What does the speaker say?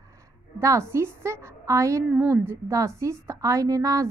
Das ist ein Mund، das ist eine Nase.